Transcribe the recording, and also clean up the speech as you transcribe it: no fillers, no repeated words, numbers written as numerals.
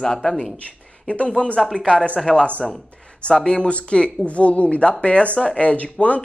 Exatamente. Então vamos aplicar essa relação. Sabemos que o volume da peça é de quanto?